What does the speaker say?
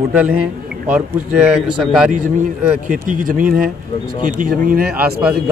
Hotel हैं और कुछ सरकारी ज़मीन, खेती की ज़मीन है, आसपास।